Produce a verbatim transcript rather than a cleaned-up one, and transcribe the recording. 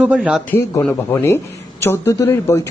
শুক্রবার রাতে গণভবনে চোদ্দ দলের বৈঠক।